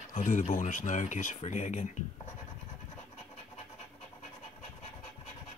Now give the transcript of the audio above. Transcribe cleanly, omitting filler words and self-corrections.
I'll do the bonus now in case I forget again.